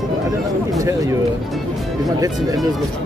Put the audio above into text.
I don't know what to tell you. Ich meine, letzten Endes, was